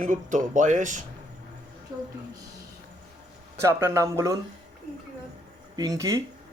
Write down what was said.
গুপ্ত, বয়স? 34। আচ্ছা, আপনার নাম বলুন। পিঙ্কি।